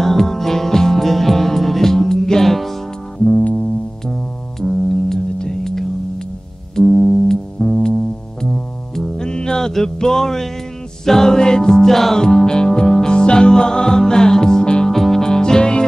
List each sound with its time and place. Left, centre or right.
0.0 s music: centre
4.1 s music: centre
5.4 s a sound: centre
6.8 s music: centre
9.2 s music: left
12.2 s music: left
13.1 s music: left
14.9 s music: centre
15.2 s music: left